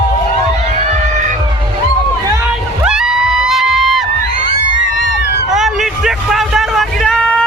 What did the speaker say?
Lipstick powder વગેરે.